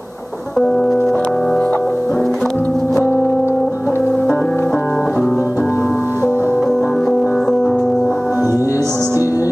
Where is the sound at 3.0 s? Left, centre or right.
Left.